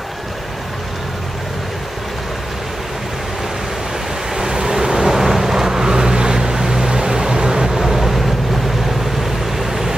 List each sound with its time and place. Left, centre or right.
4.4 s vehicle: right